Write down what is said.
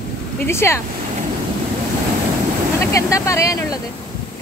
വിദിഷ, നിനക്കെന്താ പറയാനുള്ളത്?